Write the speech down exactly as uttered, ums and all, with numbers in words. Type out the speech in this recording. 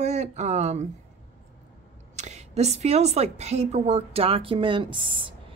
it. Um, this feels like paperwork, documents.